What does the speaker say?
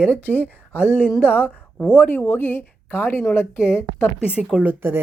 ಎರಚಿ ಅಲ್ಲಿಂದ ಓಡಿ ಹೋಗಿ ಕಾಡಿನೊಳಕ್ಕೆ ತಪ್ಪಿಸಿಕೊಳ್ಳುತ್ತದೆ.